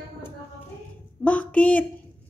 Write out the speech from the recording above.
Bakit?